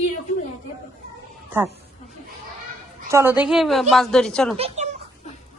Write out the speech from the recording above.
থাক, চলো দেখি মাছ ধরি, চলো।